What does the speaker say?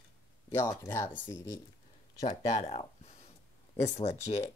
Y'all can have a CD. Check that out. It's legit.